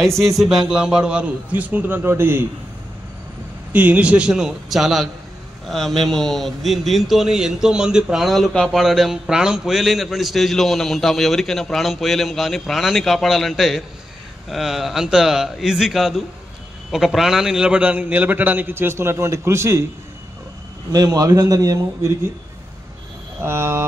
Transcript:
ICICI bank Lombard వారు తీసుకుంటున్నటువంటి ఈ ఇనిషియేషన్ చాలా మేము దీంతో ఎంతోమంది ప్రాణాలు కాపాడడం, ప్రాణం పోయలేనటువంటి స్టేజ్లో మనం ఉంటాము. ఎవరికైనా ప్రాణం పోయలేము, కానీ ప్రాణాన్ని కాపాడాలంటే అంత ఈజీ కాదు. ఒక ప్రాణాన్ని నిలబెట్టడానికి చేస్తున్నటువంటి కృషి మేము అభినందనీయము వీరికి.